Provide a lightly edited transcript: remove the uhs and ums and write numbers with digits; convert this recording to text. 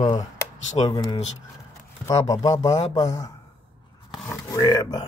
Slogan is ba ba ba ba ba rib.